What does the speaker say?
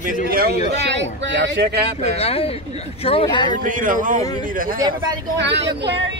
Miss Viola. Right. Y'all check out now. You need a home. You need a house. Is everybody going to the aquarium?